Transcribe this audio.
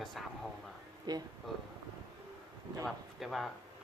สามห้องอะ เด้ เออ แต่ว่า